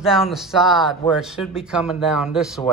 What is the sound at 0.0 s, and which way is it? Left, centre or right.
Speech, centre.